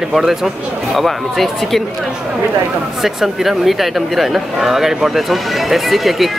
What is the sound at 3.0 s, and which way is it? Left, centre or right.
Speech, centre.